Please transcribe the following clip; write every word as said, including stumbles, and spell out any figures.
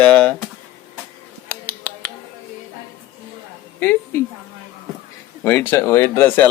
White white dress.